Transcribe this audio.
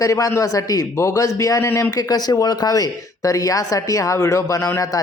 बांधवासाठी bogus बियाणे नेमके कसे ओळखावे, तर यासाठी हा व्हिडिओ बनवण्यात आला.